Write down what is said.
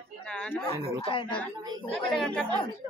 Na ano? Ay, nagluto. Ay, Kami dagang kanon.